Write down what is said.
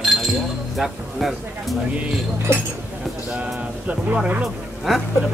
Lagi ya. Siap, benar. Lagi kan sudah keluar ya belum? Hah? Sudah.